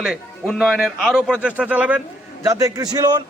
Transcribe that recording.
উন্নয়নের আরও প্রচেষ্টা চালাবেন, যাতে কৃষি লোন।